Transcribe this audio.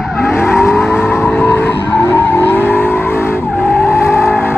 (no speech)